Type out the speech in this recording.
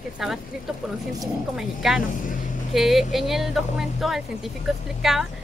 Que estaba escrito por un científico mexicano, que en el documento el científico explicaba